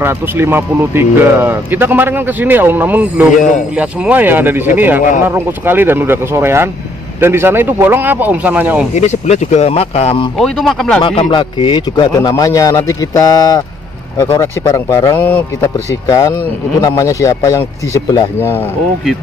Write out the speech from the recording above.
353. Iya. Kita kemarin kan ke sini ya Om, namun belum lihat semua yang ada di sini ya, karena rungkut sekali dan udah kesorean. Dan di sana itu bolong apa Om sananya Om? Ini sebelah juga makam. Oh, itu makam lagi. Makam lagi juga ada namanya. Nanti kita koreksi bareng-bareng, kita bersihkan. Itu namanya siapa yang di sebelahnya. Oh gitu.